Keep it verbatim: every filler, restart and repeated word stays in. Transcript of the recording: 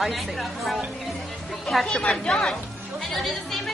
Icing. Ketchup and mayo. And you'll do the same.